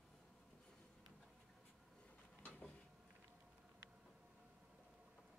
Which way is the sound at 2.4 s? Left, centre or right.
Left.